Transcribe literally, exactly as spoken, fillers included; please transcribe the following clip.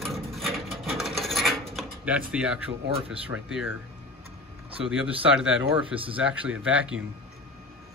That's the actual orifice right there. So the other side of that orifice is actually a vacuum.